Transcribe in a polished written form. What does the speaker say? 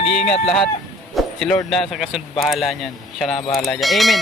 Mag-iingat lahat. Si Lord na sa kasunod bahala niyan. Siya na bahala dyan. Amen.